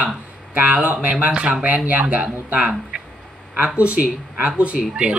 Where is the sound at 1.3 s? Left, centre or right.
Right.